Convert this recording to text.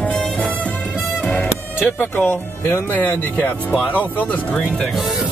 Typical in the handicap spot. Oh, film this green thing over here.